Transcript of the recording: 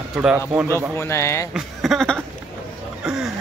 थोड़ा फोन पे फोन है।